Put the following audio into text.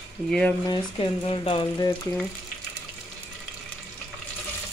ये अब मैं इसके अंदर डाल देती हूँ।